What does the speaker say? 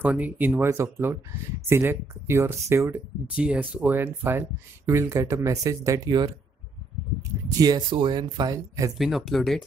On invoice upload, select your saved GSON file. You will get a message that your GSON file has been uploaded.